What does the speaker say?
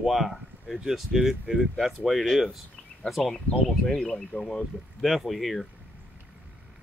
Why. It just, that's the way it is. That's on almost any lake almost, but definitely here.